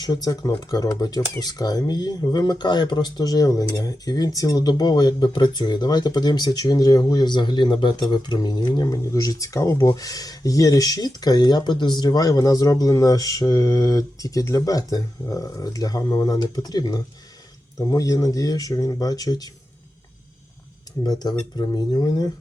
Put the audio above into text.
Що ця кнопка робить? Опускаємо її, вимикає просто живлення, і він цілодобово якби працює. Давайте подивимося, чи він реагує взагалі на бета-випромінювання. Мені дуже цікаво, бо є решітка, і я підозріваю, вона зроблена ж тільки для бети, для гами вона не потрібна. Тому є надія, що він бачить бета-випромінювання.